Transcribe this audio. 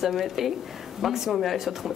მეტი, მაქსიმუმი არის.